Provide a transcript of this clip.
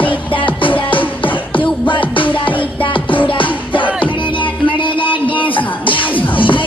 Da do da do da do da da do da da. Murder that dance hall, dance hall.